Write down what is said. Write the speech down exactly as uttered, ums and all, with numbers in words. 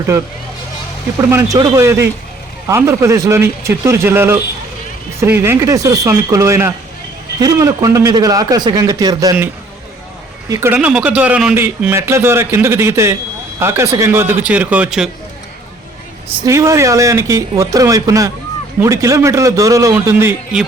ఇప్పుడు మనం చూడబోయేది ఆంధ్రప్రదేశ్లోని చిత్తూరు జిల్లాలో శ్రీ వెంకటేశ్వర స్వామి కొలువైన తిరుమల కొండ మీద గల ఆకాశగంగ తీర్థాన్ని. ఇక్కడున్న ముఖద్వారం నుండి మెట్ల ద్వారా కిందకు దిగితే ఆకాశగంగ వద్దకు చేరుకోవచ్చు. శ్రీవారి ఆలయానికి ఉత్తరం వైపున మూడు కిలోమీటర్ల దూరంలో ఉంటుంది ఈ.